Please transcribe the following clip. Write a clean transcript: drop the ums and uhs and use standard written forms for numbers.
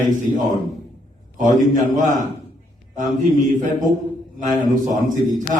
ศรีอ่อน ขอยืนยันว่า ตามที่มีเฟซบุ๊กนายอนุสรณ์สิริชาติ